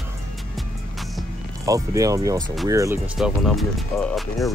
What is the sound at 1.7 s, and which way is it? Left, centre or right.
Speech, centre.